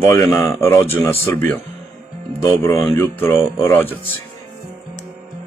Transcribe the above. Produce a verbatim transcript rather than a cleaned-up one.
Voljena rođena Srbijo, dobro vam jutro, rođaci.